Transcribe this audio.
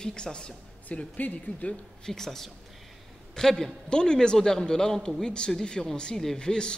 Fixation. C'est le pédicule de fixation. Très bien. Dans le mésoderme de l'allantoïde se différencient les vaisseaux.